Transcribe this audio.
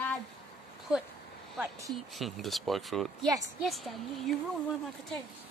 Dad put, like, he... The spike through it. Yes, yes, Dad, you ruined one of my potatoes.